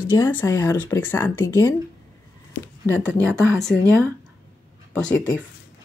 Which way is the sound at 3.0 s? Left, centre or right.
Centre.